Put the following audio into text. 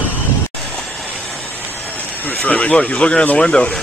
Look, he's looking in the window.